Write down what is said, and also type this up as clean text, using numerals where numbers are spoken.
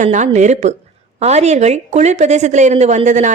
தான் நெருப்பு. ஆரியர்கள் குளிர் பிரதேசத்துல இருந்து வந்ததுனால.